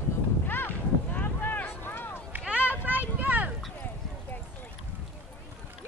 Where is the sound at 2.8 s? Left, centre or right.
Right.